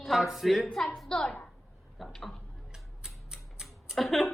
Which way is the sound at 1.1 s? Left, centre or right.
Centre.